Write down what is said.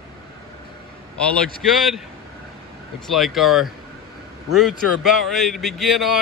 All looks good. Looks like our roots are about ready to begin on